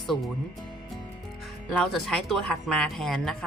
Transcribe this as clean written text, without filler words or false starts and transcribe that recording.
0 เราจะใช้ตัวถัดมาแทนนะคะ